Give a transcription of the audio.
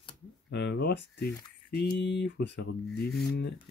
Vrastegri, Faussardine.